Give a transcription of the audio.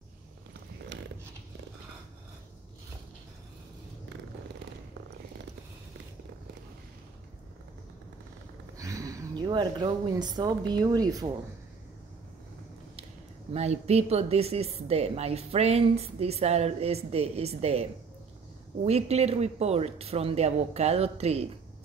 You are growing so beautiful. My people, this is my friends, this is the weekly report from the avocado tree.